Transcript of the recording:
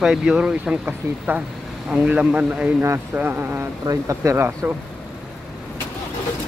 €5 isang kasita. Ang laman ay nasa 30 piraso.